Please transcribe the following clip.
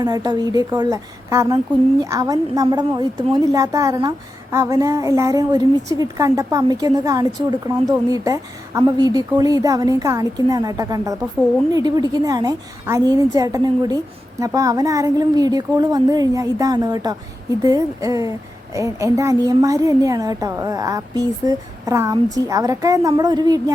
കേട്ടോ വീഡിയോ കോളിൽ. കാരണം അവൻ നമ്മുടെ ഇത്തുമോനില്ലാത്ത കാരണം അവന് എല്ലാവരെയും ഒരുമിച്ച് കണ്ടപ്പോൾ അമ്മയ്ക്കൊന്ന് കാണിച്ചു കൊടുക്കണമെന്ന് തോന്നിയിട്ട് അമ്മ വീഡിയോ കോൾ ചെയ്ത് അവനെയും കാണിക്കുന്നതാണ് കേട്ടോ കണ്ടത്. അപ്പോൾ ഫോണിന് ഇടി പിടിക്കുന്നതാണ് അനിയനും ചേട്ടനും കൂടി. അപ്പോൾ അവൻ ആരെങ്കിലും വീഡിയോ കോൾ വന്നു കഴിഞ്ഞാൽ ഇതാണ് കേട്ടോ, ഇത് എന്റെ അനിയന്മാർ തന്നെയാണ് കേട്ടോ. അപ്പീസ്, റാംജി, അവരൊക്കെ നമ്മുടെ ഒരു വീട്.